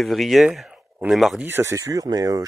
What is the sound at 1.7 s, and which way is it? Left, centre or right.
Speech, right.